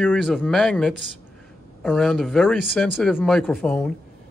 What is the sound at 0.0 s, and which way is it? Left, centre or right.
Speech, centre.